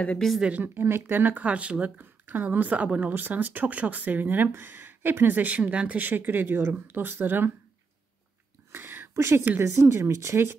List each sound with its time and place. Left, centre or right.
0.2 s a woman's voice: centre
0.6 s speech: right
8.7 s a sound: right
9.6 s speech: right